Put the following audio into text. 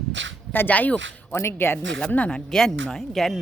তা যাই হোক, অনেক জ্ঞান দিলাম, না না জ্ঞান নয়, জ্ঞান।